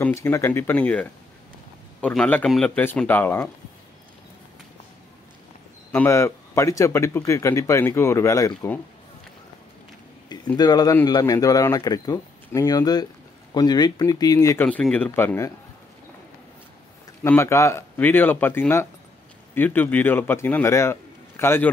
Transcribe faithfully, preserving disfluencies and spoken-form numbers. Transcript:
காமிச்சிங்கன்னா கண்டிப்பாக நீங்கள் ஒரு நல்ல கம்பெனியில் ப்ளேஸ்மெண்ட் ஆகலாம். நம்ம படித்த படிப்புக்கு கண்டிப்பாக என்றைக்கும் ஒரு வேலை இருக்கும். இந்த வேலை தான் இல்லாமல் எந்த வேலை வேணால் கிடைக்கும். நீங்கள் வந்து கொஞ்சம் வெயிட் பண்ணி டிஎன்ஏ கவுன்சிலிங் எதிர்பாருங்க. நம்ம கா வீடியோவில் பார்த்தீங்கன்னா, யூடியூப் வீடியோவில் பார்த்தீங்கன்னா நிறையா காலேஜோட.